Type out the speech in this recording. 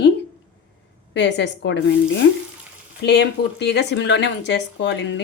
వేసేసుకోవడమండి. Flame పూర్తిగా సిమ్లోనే ఉంచేసుకోవాలండి.